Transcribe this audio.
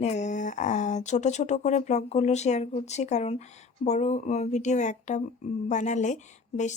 ছোট ছোট করে ব্লগগুলো শেয়ার করছি, কারণ বড় ভিডিও একটা বানালে বেশ।